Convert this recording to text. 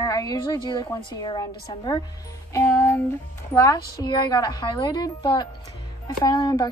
I usually do like once a year around December, and last year I got it highlighted, but I finally went back.